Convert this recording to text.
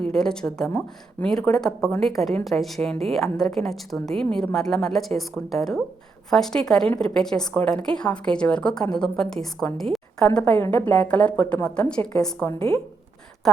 వీడియోలో చూద్దాము. మీరు కూడా తప్పకుండా ఈ కర్రీని ట్రై చేయండి, అందరికీ నచ్చుతుంది. మీరు మరలా మరలా చేసుకుంటారు. ఫస్ట్ ఈ కర్రీని ప్రిపేర్ చేసుకోవడానికి హాఫ్ కేజీ వరకు కందదుంపని తీసుకోండి. కందపై ఉండే బ్లాక్ కలర్ పొట్టు మొత్తం చెక్కేసుకోండి.